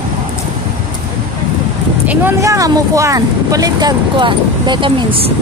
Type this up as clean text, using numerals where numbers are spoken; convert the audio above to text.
Ingon ka nga mo kuan, palit kag kuan, vitamins.